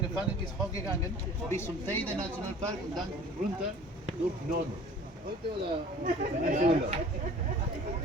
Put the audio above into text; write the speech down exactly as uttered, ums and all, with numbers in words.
Elefanten ist hochgegangen bis zum Teide Nationalpark und dann runter durch Norden. Heute oder? Urlaub.